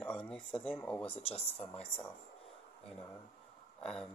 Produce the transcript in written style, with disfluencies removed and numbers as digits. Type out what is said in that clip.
Only for them, or was it just for myself? You know?